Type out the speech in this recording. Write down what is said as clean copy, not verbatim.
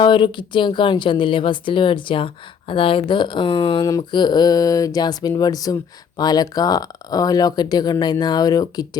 ആ ഒരു കിറ്റ് ഞാൻ കാണിച്ചു തന്നില്ലേ ഫസ്റ്റിൽ മേടിച്ചാ, അതായത് നമുക്ക് ജാസ്മിൻ ബഡ്സും പാലക്ക ലോക്കറ്റൊക്കെ ഉണ്ടായിരുന്ന ആ ഒരു കിറ്റ്.